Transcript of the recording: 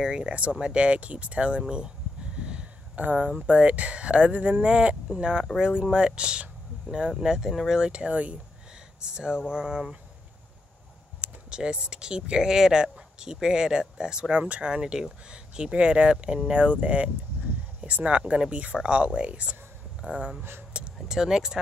That's what my dad keeps telling me. But other than that, not really much. No, nothing to really tell you. So, just keep your head up. Keep your head up. That's what I'm trying to do. Keep your head up and know that it's not going to be for always. Until next time.